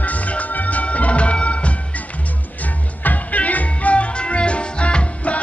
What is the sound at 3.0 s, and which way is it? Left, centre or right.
Music, left.